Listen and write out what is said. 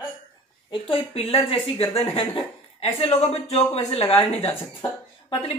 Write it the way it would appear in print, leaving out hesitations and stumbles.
एक तो ये पिल्लर जैसी गर्दन है ना, ऐसे लोगों पे चौक वैसे लगाया नहीं जा सकता। पतली।